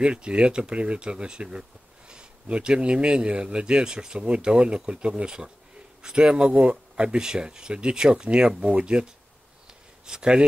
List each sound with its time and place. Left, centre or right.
0.0 s speech: right
10.0 s speech: centre